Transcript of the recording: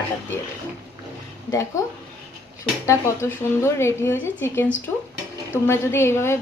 দিয়ে দেবো। দেখো স্যুপটা কত সুন্দর রেডি হয়েছে, চিকেন স্টু। তোমরা যদি এইভাবে